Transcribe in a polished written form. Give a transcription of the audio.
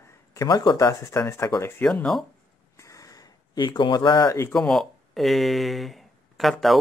Qué mal cortadas están esta colección, ¿no? Y como carta.